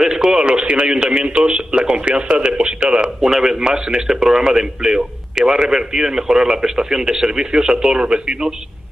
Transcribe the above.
Agradezco a los 100 ayuntamientos la confianza depositada una vez más en este programa de empleo, que va a revertir en mejorar la prestación de servicios a todos los vecinos.